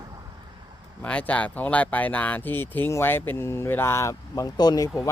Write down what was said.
ไม้จากท้องไร่ปลายนาที่ทิ้งไว้เป็นเวลาบางต้นนี้ผมว่า